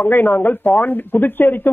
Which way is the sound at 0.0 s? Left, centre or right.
Left.